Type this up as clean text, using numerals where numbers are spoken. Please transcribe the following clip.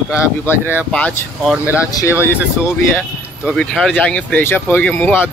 अभी बज रहे हैं 5 और मेरा 6 बजे से शो भी है, तो अभी घर जाएंगे, फ्रेशअप होंगे, मुँह हाथ।